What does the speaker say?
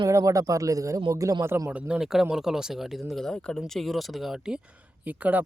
ఎడబడ్డా పర్లేదు కానీ మొగ్గిలో మాత్రం పడదు. ఎందుకంటే ఇక్కడే మొలకలు వస్తాయి కాబట్టి, ఇది ఉంది కదా, ఇక్కడ నుంచి ఎగురు వస్తుంది కాబట్టి ఇక్కడ.